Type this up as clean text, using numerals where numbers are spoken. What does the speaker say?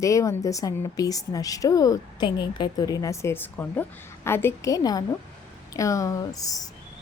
ಒಂದು ಸಣ್ಣ ಪೀಸ್ನಷ್ಟು ತೆಂಗಿನಕಾಯಿ ತುರಿನ ಸೇರಿಸ್ಕೊಂಡು ಅದಕ್ಕೆ ನಾನು.